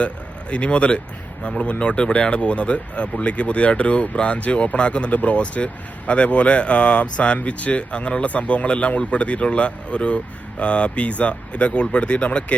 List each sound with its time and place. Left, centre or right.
0.5 s speech: left